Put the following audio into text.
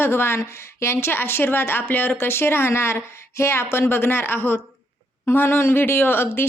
भगवान यांचे आशीर्वाद आपल्यावर कसे राहणार हे आपण बघणार आहोत. म्हणून व्हिडिओ अगदी.